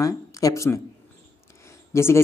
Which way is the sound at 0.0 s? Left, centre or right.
Left.